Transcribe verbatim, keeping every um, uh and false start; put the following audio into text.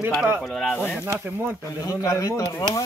Barro colorado, ¿eh? Donde nace monte, donde no nace monte.